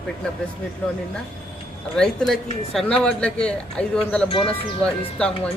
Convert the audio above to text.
పెట్టిన ప్రెస్ మీట్లో నిన్న రైతులకి సన్నవడ్లకే 500 బోనస్ ఇస్తాము అని.